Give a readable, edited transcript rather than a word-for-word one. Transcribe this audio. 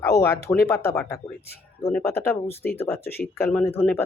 ও আর ধনে পাতা বাটা করেছি। ধনে পাতাটা বুঝতেই তো পারছো, শীতকাল মানে ধনে পাতা।